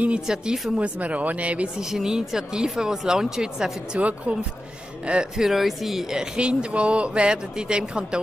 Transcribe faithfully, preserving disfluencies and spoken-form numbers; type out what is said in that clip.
Initiative muss man annehmen, weil es ist eine Initiative, die das Land schützt, auch für die Zukunft, für unsere Kinder, die werden in diesem Kanton.